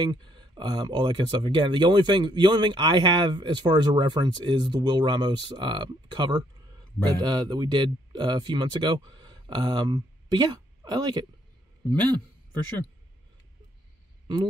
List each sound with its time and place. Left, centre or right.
0.0 s speech: centre
14.2 s speech: centre